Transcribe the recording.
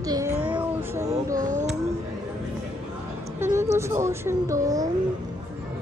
There, Ocean Dome. Can we go sa Ocean Dome?